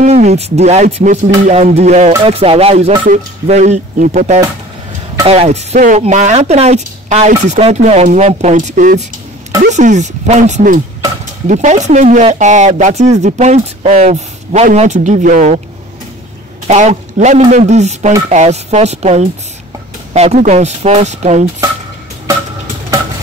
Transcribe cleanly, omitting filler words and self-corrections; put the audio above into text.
With the height mostly, and the X and Y is also very important. Alright, so my antenna height is currently on 1.8. This is point name. The point name here, that is the point of what you want to give your. Let me name this point as first point. I'll click on first point.